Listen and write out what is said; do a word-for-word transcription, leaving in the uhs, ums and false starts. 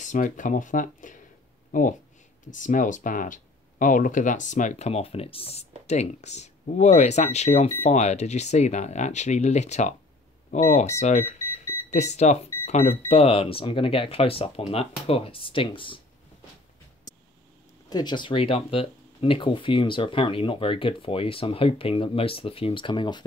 Smoke come off that. Oh, it smells bad. Oh, look at that smoke come off and it stinks. Whoa, it's actually on fire. Did you see that? It actually lit up. Oh, so this stuff kind of burns. I'm gonna get a close-up on that. Oh, it stinks. I did just read up that nickel fumes are apparently not very good for you, so I'm hoping that most of the fumes coming off